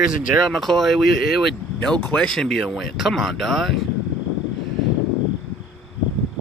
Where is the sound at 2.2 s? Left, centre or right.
Centre.